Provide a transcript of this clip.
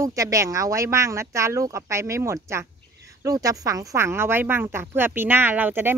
ลูกจะแบ่งเอาไว้บ้างนะจ๊ะลูกเอาไปไม่หมดจ้ะ ลูกจะฝังเอาไว้บ้างจ้ะเพื่อปีหน้าเราจะได้